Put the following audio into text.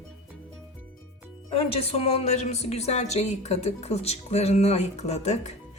Önce somonlarımızı güzelce yıkadık, kılçıklarını ayıkladık.